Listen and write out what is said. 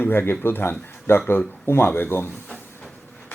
বিভাগের প্রধান ডক্টর উমা বেগম।